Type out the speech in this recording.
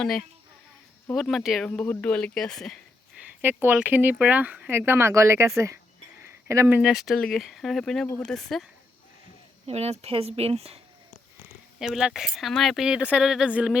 মানে বহুত মাটি আৰু বহুত দূৰলৈকে আছে। এই কলখিনিৰ পৰা একদম আগলৈকে আছে, একদম মেইন ৰাস্তালৈকে। আৰু সেইপিনে বহুত আছে। এইপিনে ফ্ৰেঞ্চবিন এইবিলাক। আমাৰ এইপিনে এইটো চাইডত এতিয়া জিলমিল।